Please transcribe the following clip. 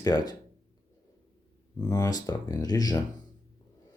5. Ну, ось так він ріже.